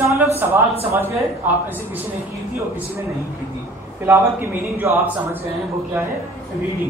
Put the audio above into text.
मतलब सवाल समझ गए आप में से किसी ने की थी और किसी ने नहीं की थी। तिलावत की मीनिंग जो आप समझ रहे हैं वो क्या है? रीडिंग।